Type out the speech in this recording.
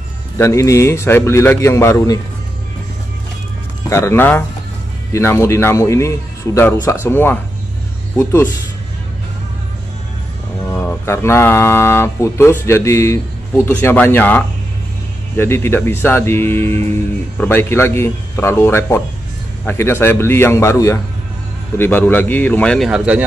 Dan ini saya beli lagi yang baru nih, karena dinamo-dinamo ini sudah rusak semua, putus. Karena putus, jadi putusnya banyak, jadi tidak bisa diperbaiki lagi, terlalu repot. Akhirnya saya beli yang baru ya, beli baru lagi, lumayan nih harganya.